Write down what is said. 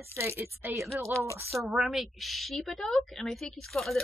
So it's a little ceramic Shiba dog, and I think he's got a